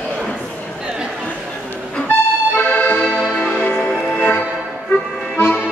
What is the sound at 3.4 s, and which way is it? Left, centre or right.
Music, left.